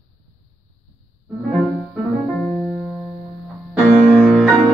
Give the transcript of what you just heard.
(no speech)